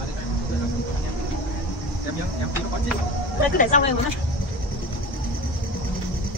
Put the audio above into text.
Đây cứ để xong đây.